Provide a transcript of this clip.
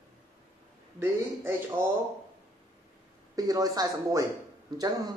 DHR 241អញ្ចឹង។